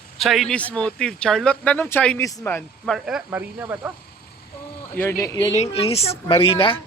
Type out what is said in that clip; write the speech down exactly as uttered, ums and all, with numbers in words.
Chinese motif. Charlotte, nanong Chinese man? Mar- eh, Marina ba to? Oh, Your, na- your name is Marina?